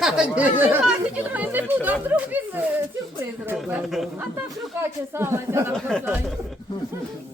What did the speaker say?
А тоді думаю, не буду, а вдруг він сюрприз робить. А так рука чесалася там кусай.